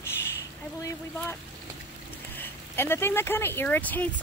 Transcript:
I believe we bought. And the thing that kind of irritates